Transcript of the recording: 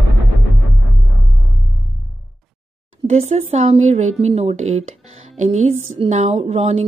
This is Xiaomi Redmi Note 8 and is now running.